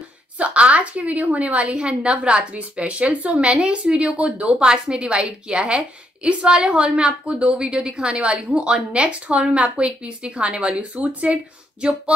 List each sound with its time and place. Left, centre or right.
0.4 s a woman's voice: right